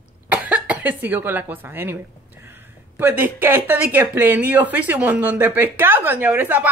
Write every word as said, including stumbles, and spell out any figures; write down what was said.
Sigo con la cosa, anyway. Pues dice que este dice que plenty of fish y un montón de pescado. Cuando yo abro esa.